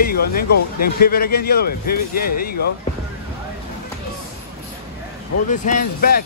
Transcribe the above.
There you go, and then go, then pivot again the other way. Pivot, yeah, there you go. Hold his hands back.